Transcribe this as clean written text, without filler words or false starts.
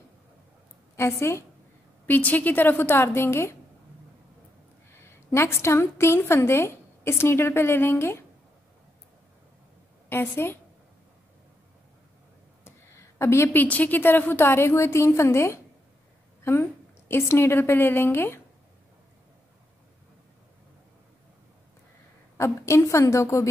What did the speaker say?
ऐसे पीछे की तरफ उतार देंगे। नेक्स्ट हम 3 फंदे इस नीडल पे ले लेंगे ऐसे। अब ये पीछे की तरफ उतारे हुए 3 फंदे हम इस नीडल पे ले लेंगे। अब इन फंदों को भी।